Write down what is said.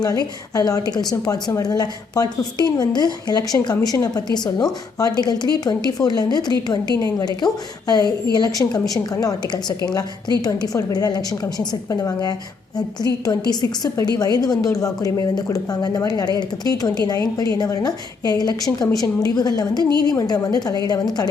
அதில் ஆர்டிகல்ஸும் பார்ட்ஸும் வருதுல்ல. பார்ட் 15 வந்து எலெக்ஷன் கமிஷனை பற்றி சொல்லும். ஆர்டிகல் 324லேருந்து 329 வரைக்கும் எலெக்ஷன் கமிஷனுக்கான ஆர்டிகல்ஸ், ஓகேங்களா? 324 படி தான் election commission set பண்ணுவாங்க. 326 படி வயது வந்தோர் வாக்குரிமை வந்து கொடுப்பாங்க. அந்த மாதிரி நிறைய இருக்குது. 329 படி என்ன வரும்னா, எலெக்ஷன் கமிஷன் முடிவுகளில் வந்து நீதிமன்றம் வந்து தலையிட வந்து தடை.